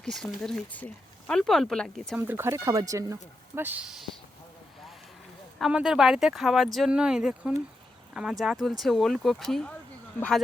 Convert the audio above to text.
কি সুন্দর হয়েছে। অল্প অল্প লাগিয়েছে আমাদের ঘরে খাবার জন্য, বাস আমাদের বাড়িতে খাওয়ার জন্য। এই দেখুন আমার যা তুলছে ওলকপি ভাজা।